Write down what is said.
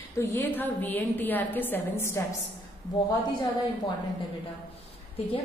तो ये था VNTR के 7 स्टेप्स, बहुत ही ज्यादा इंपॉर्टेंट है बेटा, ठीक है।